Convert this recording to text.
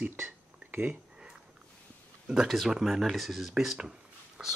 It. Okay, that is what my analysis is based on.